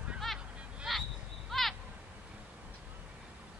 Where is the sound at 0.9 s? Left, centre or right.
Centre.